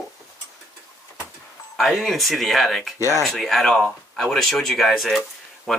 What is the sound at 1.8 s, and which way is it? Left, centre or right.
Speech, centre.